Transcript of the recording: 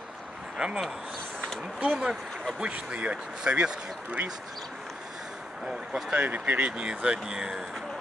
Прямо с Антона, обычный я советский турист. Вот, поставили передние и задние.